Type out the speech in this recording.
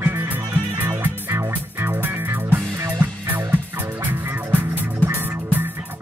(no speech)